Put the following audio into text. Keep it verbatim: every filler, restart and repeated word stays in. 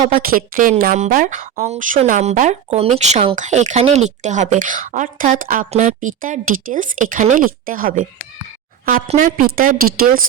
ক্ষেত্রের নাম্বার, অংশ নাম্বার, ক্রমিক সংখ্যা এখানে লিখতে হবে। অর্থাৎ আপনার পিতার ডিটেলস এখানে লিখতে হবে। আপনার পিতার ডিটেলস।